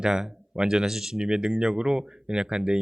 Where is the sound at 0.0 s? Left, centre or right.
Centre.